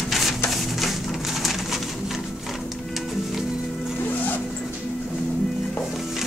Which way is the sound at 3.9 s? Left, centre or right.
Left.